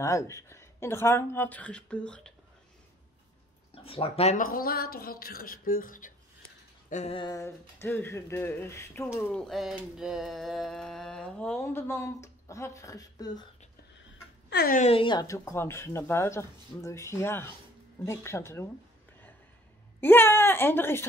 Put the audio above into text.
Huis. In de gang had ze gespuugd. Vlakbij mijn rollator had ze gespuugd. Tussen de stoel en de hondenmand had ze gespuugd. En ja, toen kwam ze naar buiten. Dus ja, niks aan te doen. Ja, en er is